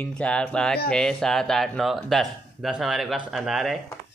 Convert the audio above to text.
3 4 5 6 7 8 9 10। 10 हमारे पास अनार है।